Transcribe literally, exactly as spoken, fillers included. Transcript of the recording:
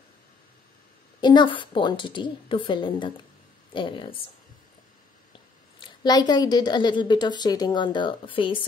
Enough quantity to fill in the areas. Like I did a little bit of shading on the face.